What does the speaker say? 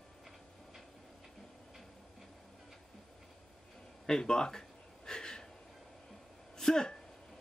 Hey, Buck.